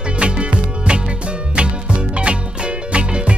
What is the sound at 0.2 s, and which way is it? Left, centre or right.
Music, right.